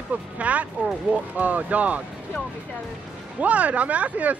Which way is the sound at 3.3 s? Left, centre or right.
Right.